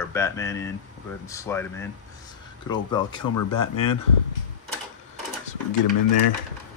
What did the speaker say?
Our Batman in. We'll go ahead and slide him in. Good old Val Kilmer Batman. So we can get him in there.